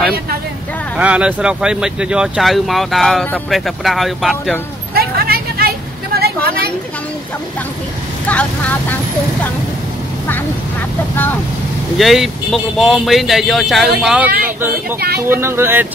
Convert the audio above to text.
ហើយនៅស្រុកហើយមិនក៏យកចៅមកដើរតែប្រេះតែផ្ដាស់ឲ្យបាត់ចឹង ដេកខ្លួនឯងមានអីខ្ញុំមកដេកខ្លួនឯង ខ្ញុំចង់ពីកើតមកតាំងទូចង់បានមកទឹកដល់ និយាយមុខរបរមីងដែលយកចៅមកទៅមុខទួនហ្នឹងឬអេ។